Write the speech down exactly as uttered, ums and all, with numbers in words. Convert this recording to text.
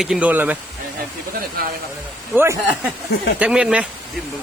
กินโดนเลยไหม โอ้ย แจ็คเม็ดไหม